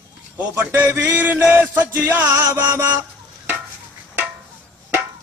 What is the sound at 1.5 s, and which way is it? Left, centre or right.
A man's voice, right.